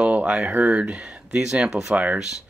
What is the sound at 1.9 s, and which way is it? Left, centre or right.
Speech, right.